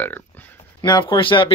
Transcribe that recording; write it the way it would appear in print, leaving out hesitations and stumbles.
Now, of course, that